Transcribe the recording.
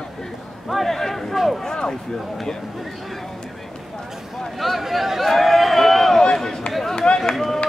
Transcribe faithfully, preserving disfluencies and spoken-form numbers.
I feel.